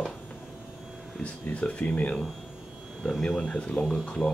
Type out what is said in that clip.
It's a female. The male one has a longer claw.